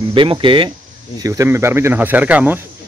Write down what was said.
Vemos que, si usted me permite, nos acercamos.